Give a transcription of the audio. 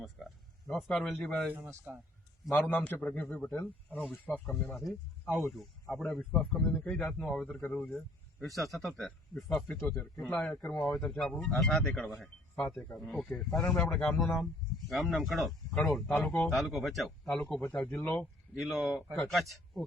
નમસ્કાર. નમસ્કાર વેલજીભાઈ. નમસ્કાર. મારું નામ છે પ્રજ્ઞેશભાઈ પટેલ અને હું વિશ્વાસ કંપનીમાંથી આવું છું. આપણે વિશ્વાસ કંપનીને કઈ જાતનું વાવેતર કરેલું છે? વિશ્વાસ 77. વિશ્વાસ 77. કેટલા એકરનું વાવેતર છે આપણું? આ 7 એકર વહે. 7 એકર. ઓકે. સારણભાઈ, આપણા ગામનું નામ? ગામ નામ કડોલ. કડોલ. તાલુકો? તાલુકો ભચાઉ. તાલુકો ભચાઉ, જિલ્લો? જિલ્લો કચ્છ. કચ્છ.